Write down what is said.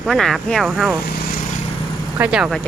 หัวหน้าแพ้วเฮา เขาเจ้าก็จะ